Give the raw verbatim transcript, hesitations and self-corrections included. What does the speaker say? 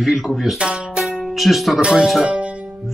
Wilków jest czysto do końca.